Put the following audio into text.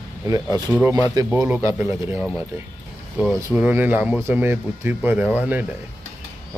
અને અસુરો માટે બહુ લોક આપેલા છે રહેવા માટે. તો અસુરોને લાંબો સમય પૃથ્વી પર રહેવા નહીં દે.